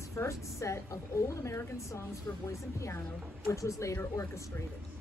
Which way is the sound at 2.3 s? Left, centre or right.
Left.